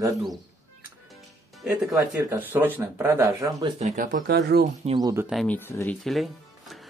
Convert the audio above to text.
Году. Эта квартирка срочная продажа. Быстренько покажу, не буду томить зрителей.